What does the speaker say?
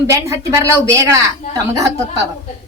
ಬೆಣ್ಣ ಹತ್ತಿ ಬರ್ಲ ಅವು ಬೇಗಳ ತಮಗ ಹತ್ತತ್ತಾವ.